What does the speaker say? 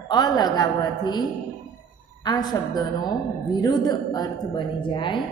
અ લગાવવાથી આ શબ્દનો વિરુદ્ધ અર્થ બની જાય.